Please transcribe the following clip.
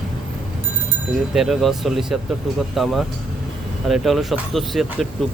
KG 13 গজ 40 76 টুকর তামা। আর এটা হলো 70 76 টুকর।